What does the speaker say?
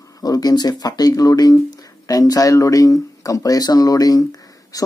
or you can say fatigue loading, tensile loading, compression loading. So